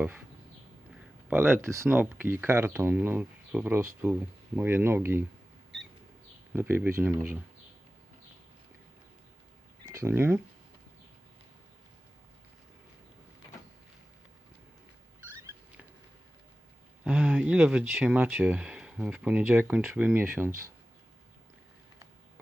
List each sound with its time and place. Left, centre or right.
1.3 s speech: centre
6.5 s speech: centre
9.8 s speech: centre
15.2 s a sound: centre
17.0 s speech: centre